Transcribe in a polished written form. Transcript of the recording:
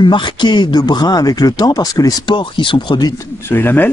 Marqué de brun avec le temps parce que les spores qui sont produites sur les lamelles.